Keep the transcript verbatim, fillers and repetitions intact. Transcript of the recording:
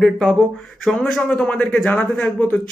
পাবো সঙ্গে সঙ্গে তোমাদেরকে জানাতে থাকবো। তো।